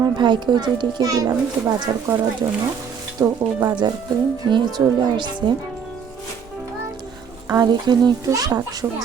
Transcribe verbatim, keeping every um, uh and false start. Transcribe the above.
আমার ভাইকে ওই যে ডেকে দিলাম যে বাজার করার জন্য, তো ও বাজার করে নিয়ে চলে আসছে। আর এখানে একটু শাক সবজি।